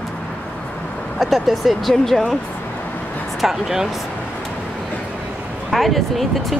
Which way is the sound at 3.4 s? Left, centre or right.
Centre.